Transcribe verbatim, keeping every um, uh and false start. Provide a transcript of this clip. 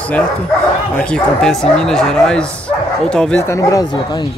Certo? Aqui acontece em Minas Gerais, ou talvez até no Brasil, tá, gente?